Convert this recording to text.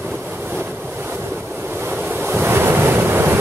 (no speech)